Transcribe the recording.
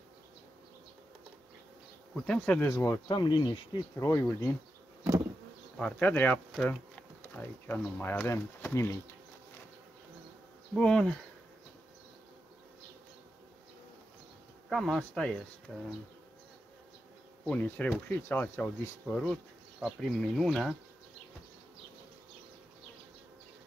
Putem să dezvoltăm liniștit roiul din partea dreaptă. Aici nu mai avem nimic. Bun. Cam asta este. Unii sunt reușiți, alții au dispărut ca prin minune.